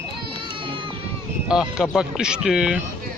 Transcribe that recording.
Ah, kapak düştü.